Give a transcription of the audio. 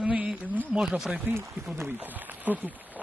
Ну, і можна пройти і подивитися, що тут.